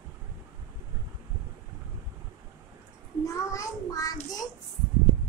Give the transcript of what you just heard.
Now I mark this.